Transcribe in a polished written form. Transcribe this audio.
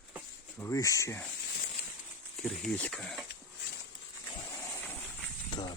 Вище киргизька. Так.